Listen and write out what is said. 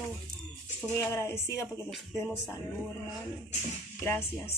Estoy muy agradecida porque nosotros tenemos salud, hermano. Gracias.